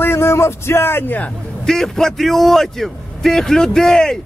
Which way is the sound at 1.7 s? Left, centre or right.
Centre.